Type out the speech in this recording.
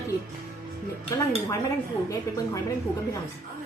นี่กำลังหนึ่งหอยแมลงภู่ไงไปเบิ่งหอยแมลงภู่กันพี่น้อง